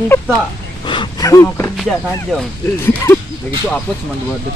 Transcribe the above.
Minta. Mau kerja Najong. Begitu upload cuma 2 detik.